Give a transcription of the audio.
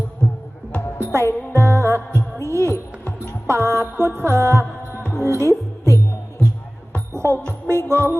แต่งหน้านี่ ปากก็ทา ลิปสติก ผมไม่งอ